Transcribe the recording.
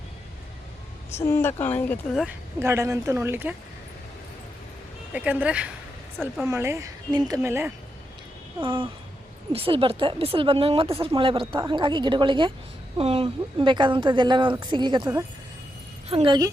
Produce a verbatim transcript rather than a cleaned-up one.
ಚಂದ ಕಾಣಂಗಿರ್ತದೆ ಗಾರ್ಡನ್ ಅಂತೂ ನೋಡಲಿಕ್ಕೆ. ಯಾಕಂದರೆ ಸ್ವಲ್ಪ ಮಳೆ ನಿಂತ ಮೇಲೆ ಬಿಸಿಲು ಬರುತ್ತೆ, ಬಿಸಿಲು ಬಂದಾಗ ಮತ್ತೆ ಸ್ವಲ್ಪ ಮಳೆ ಬರುತ್ತೆ. ಹಾಗಾಗಿ ಗಿಡಗಳಿಗೆ ಬೇಕಾದಂಥದ್ದೆಲ್ಲ ಅದಕ್ಕೆ ಸಿಗ್ಲಿಕತ್ತದ. ಹಾಗಾಗಿ.